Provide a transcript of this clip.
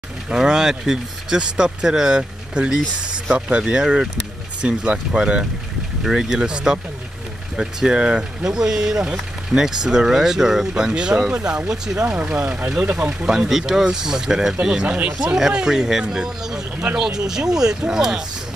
Alright, we've just stopped at a police stop over here. It seems like quite a regular stop. But here next to the road are a bunch of banditos that have been apprehended. Nice.